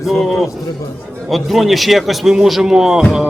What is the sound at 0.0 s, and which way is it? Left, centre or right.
A man's voice, centre.